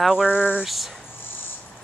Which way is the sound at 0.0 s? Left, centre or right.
Centre.